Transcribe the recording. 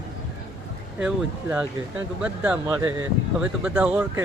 એવું જ લાગે, કારણ કે બધા મળે. હવે તો બધા ઓળખે.